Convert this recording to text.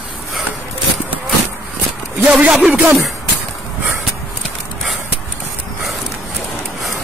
Yeah, we got people coming.